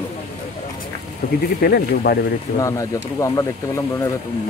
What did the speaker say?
তো কিছু কি পেলেন কেউ বাইরে বেরোচ্ছে? না না, যতটুকু আমরা দেখতে পেলাম ড্রোনের ভেতর।